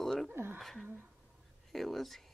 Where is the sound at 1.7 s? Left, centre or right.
Centre.